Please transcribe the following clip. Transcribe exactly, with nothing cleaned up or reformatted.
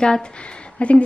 Got, I think.